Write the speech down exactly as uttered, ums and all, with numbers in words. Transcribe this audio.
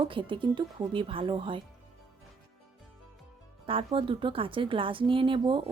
খেতে কিন্তু খুবই ভালো হয়। তারপর দুটো কাঁচের গ্লাস নিয়ে নেব।